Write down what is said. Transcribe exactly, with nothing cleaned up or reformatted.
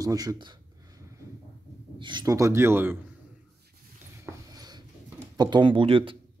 Значит, что-то делаю. Потом будет.